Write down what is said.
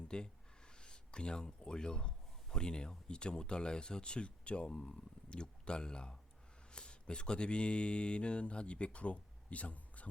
그냥 올려 버리네요. 2.5달러에서 7.6달러. 매수가 대비는 한 200% 이상.